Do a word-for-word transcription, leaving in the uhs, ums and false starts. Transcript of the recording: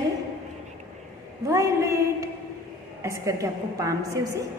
Violet. ऐसे करके आपको पाम से उसे।